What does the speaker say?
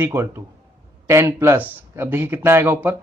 Equal to 10 plus, अब देखिए कितना आएगा ऊपर।